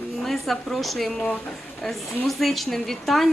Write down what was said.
Ми запрошуємо з музичним вітанням.